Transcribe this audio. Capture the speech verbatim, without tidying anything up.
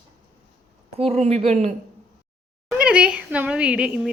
കുറുമ്പി പെണ്ണ്. അങ്ങനെ ദേ നമ്മളെ വീഡിയോ ഇന്ന്.